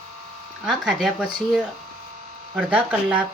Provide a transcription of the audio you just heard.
આ ખાધ્યા પછી અડધા કલાક.